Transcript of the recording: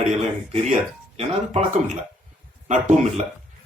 எல்லாம் எனக்கு தெரியாது. ஏன்னா அது பழக்கம் இல்லை, நட்பும் இல்லை.